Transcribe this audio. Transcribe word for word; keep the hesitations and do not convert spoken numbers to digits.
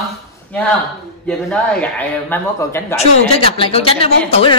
Nghe không? Về bên đó gọi mai mốt cậu Chánh gọi. Chu chắc gặp lại cậu Chánh nó bốn tuổi rồi.